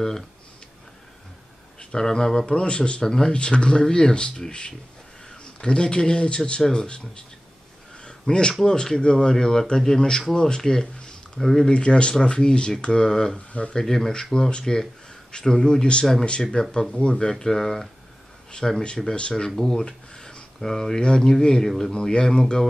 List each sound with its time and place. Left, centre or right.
1.8 s speech: centre
3.1 s speech: centre
3.3 s speech: left
6.6 s speech: centre
8.0 s a sound: left
9.0 s speech: left
11.7 s speech: left
13.5 s speech: left
13.7 s speech: centre
17.3 s speech: centre
19.5 s speech: centre
19.8 s a sound: centre
21.0 s speech: centre
21.9 s speech: centre